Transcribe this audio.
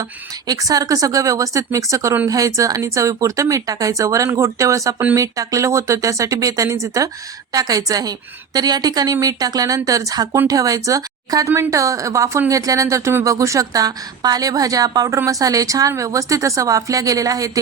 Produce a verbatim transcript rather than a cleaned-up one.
एकसारखं सगळं व्यवस्थित मिक्स करून घ्यायचं आणि चवीपुरतं मीठ टाकायचं. वरण घोटते वेळेस आपण मीठ टाकलेलं होतं, त्यासाठी बेतानीच इथं टाकायचं आहे. तर या ठिकाणी मीठ टाकल्यानंतर झाकून ठेवायचं. एखाद मिनटं वाफून घेतल्यानंतर तुम्ही बघू शकता पालेभाज्या, पावडर मसाले छान व्यवस्थित असं वाफल्या गेलेलं आहे. ते.